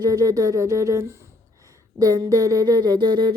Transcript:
Dın.